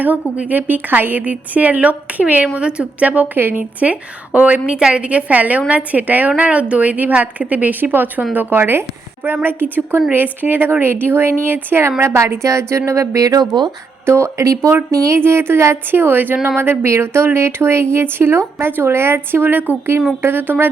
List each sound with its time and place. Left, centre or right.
0.0 s a woman's voice: right
14.0 s speech: right
15.2 s a woman's voice: right
16.6 s a woman's voice: right